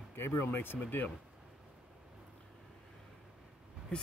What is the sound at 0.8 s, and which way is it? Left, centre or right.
Speech, left.